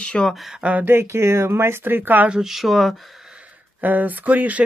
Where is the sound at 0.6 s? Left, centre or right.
Right.